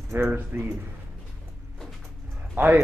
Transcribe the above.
There's the I